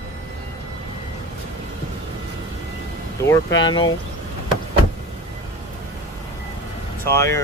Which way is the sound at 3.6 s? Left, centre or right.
Centre.